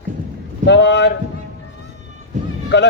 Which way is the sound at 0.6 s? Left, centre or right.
Left.